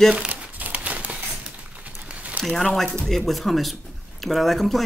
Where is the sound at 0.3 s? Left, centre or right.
Right.